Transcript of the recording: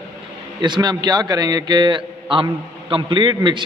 इसमें हम क्या करेंगे कि हम कंप्लीट मिक्सचर।